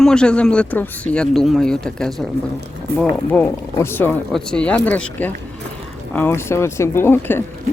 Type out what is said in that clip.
Може, землетрус, я думаю, таке зробив. Бо ось оці ядришки, а ось оці блоки.